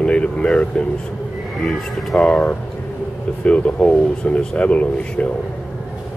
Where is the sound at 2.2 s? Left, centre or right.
Centre.